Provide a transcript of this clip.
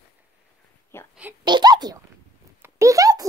Joo. Pikachu! Pikachu!